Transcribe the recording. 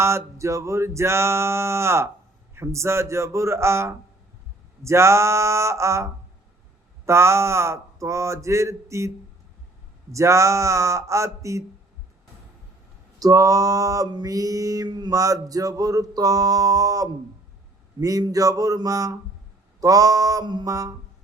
জবর যা, হামজা জবর আ, যা আ, তা তজের তিত, যা আতিত। ত মিম মাদ জবর তম, মিম জবর মা, তম মা।